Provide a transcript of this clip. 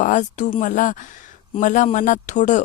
आज तू मला मनात थोडं.